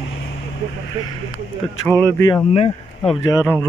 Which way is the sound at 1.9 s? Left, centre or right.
Centre.